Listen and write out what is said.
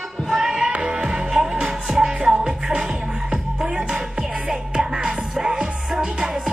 Hey, chocolate cream 보여줄게 새까만 swag. 손이 가려.